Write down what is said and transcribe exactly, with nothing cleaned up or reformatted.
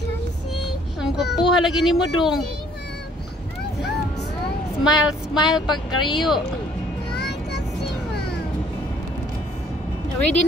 Ang kupuha lagi ni mo dong. Smile, smile pag kariyo. Ready.